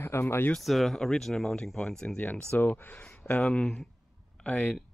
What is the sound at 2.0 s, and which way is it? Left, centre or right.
Speech, left.